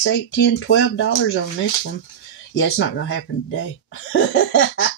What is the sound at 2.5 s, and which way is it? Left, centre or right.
Speech, left.